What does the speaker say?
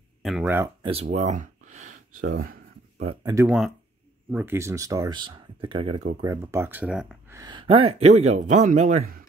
En route as well. So, but I do want rookies and stars. I think I got to go grab a box of that. All right, here we go. Von Miller.